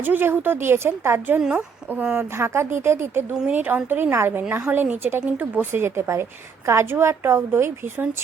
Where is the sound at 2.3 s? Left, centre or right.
Right.